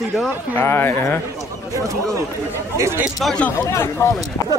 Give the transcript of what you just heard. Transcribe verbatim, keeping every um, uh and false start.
All right, huh? It, it starts off.